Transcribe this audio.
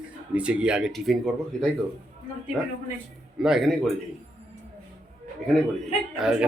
নিচে গিয়ে আগে টিফিন করবো, সেটাই তো? না, এখানেই করে যাই, এখানেই করে যাই।